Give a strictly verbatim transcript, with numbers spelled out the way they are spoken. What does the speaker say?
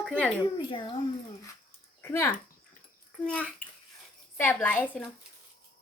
Khmia liu. Khmia. Khmia. Sẹp lại xin.